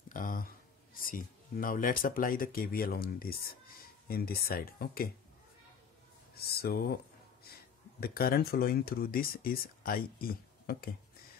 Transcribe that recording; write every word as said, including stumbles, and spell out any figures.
Uh, see, now let's apply the K V L on this in this side. Okay, so the current flowing through this is I E. Okay.